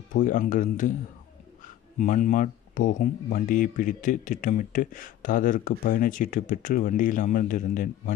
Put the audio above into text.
போய் அங்கிருந்து மன்மாட் போகும் வண்டியை பிடித்து திட்டமிட்டு தாதருக்கு பயணச்சீட்டு பெற்று வண்டியில் அமர்ந்திருந்தேன்.